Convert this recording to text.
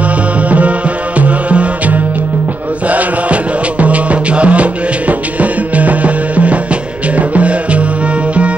Kò sẹ́ran lóko tó fi yí mẹ́rẹ̀wé o.